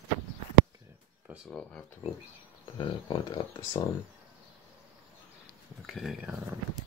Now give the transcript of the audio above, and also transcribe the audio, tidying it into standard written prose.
Okay, first of all, I have to point out the sun. Okay, and